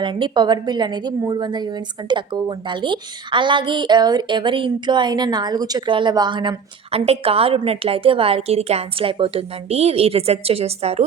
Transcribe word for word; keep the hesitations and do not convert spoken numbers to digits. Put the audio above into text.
Power bill అనేది మూడు వందల యూనిట్స్ కంటే తక్కువ ఉండాలి. అలాగే ఎవరి ఇంట్లో అయినా నాలుగు చక్రాల వాహనం అంటే కారు ఉన్నట్లయితే వారికి ఇది క్యాన్సిల్ అయిపోతుందండి, ఈ రిజెక్ట్ చేసేస్తారు.